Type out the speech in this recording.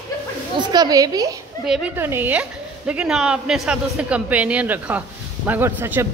उसका baby, baby तो नहीं है, लेकिन हाँ अपने साथ उसने कंपेनियन रखा। My God, such a